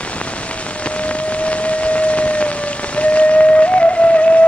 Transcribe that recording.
(no speech)